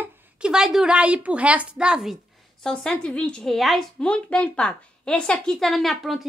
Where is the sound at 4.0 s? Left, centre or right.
Left.